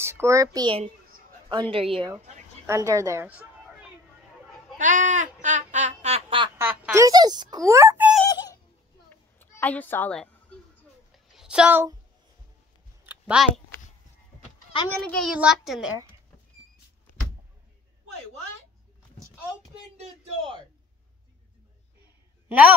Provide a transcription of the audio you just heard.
Scorpion under you. Under there. There's a scorpion! I just saw it. So, bye. I'm gonna get you locked in there. Wait, what? Open the door. No.